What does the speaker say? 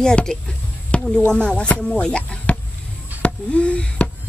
Yɛ de. Wo ne wɔn a wasɛm ɔya.